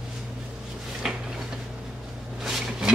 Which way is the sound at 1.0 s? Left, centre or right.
Centre.